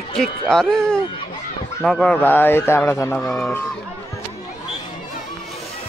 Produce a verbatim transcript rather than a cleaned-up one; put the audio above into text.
Kick, अरे नगर भाइ, त्यहाँबाट छ नगर।